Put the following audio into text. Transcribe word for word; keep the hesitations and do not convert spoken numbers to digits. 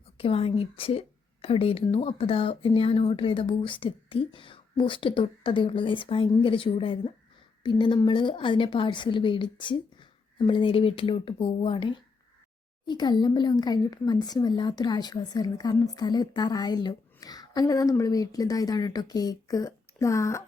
ഒക്കെ വാങ്ങിച്ച് അവിടെ ഇരുന്നു. അപ്പോൾ ദാ ഞാൻ ഓർഡർ ചെയ്ത ബൂസ്റ്റ് എത്തി. ബൂസ്റ്റ് തൊട്ടതേ ഉള്ളൂ ഗൈസ്, ഭയങ്കര ചൂടായിരുന്നു. പിന്നെ നമ്മൾ അതിനെ പാഴ്സൽ മേടിച്ച് നമ്മൾ നേരെ വീട്ടിലോട്ട് പോവുകയാണേ. ഈ കല്ലമ്പലം കഴിഞ്ഞപ്പോൾ മനസ്സിന് വല്ലാത്തൊരു ആശ്വാസമായിരുന്നു, കാരണം സ്ഥലം എത്താറായല്ലോ. അങ്ങനെ നമ്മൾ വീട്ടിൽ ഇതാ ഇതാണ് കേട്ടോ കേക്ക്.